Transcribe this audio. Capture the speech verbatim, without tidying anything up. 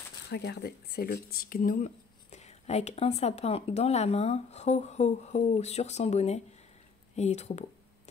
Regardez, c'est le petit gnome avec un sapin dans la main, ho ho ho sur son bonnet, et il est trop beau.